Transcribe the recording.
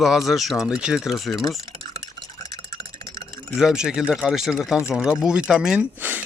Hazır şu anda 2 litre suyumuz. Güzel bir şekilde karıştırdıktan sonra bu vitamin.